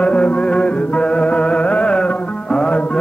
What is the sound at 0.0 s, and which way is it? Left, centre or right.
Music, left.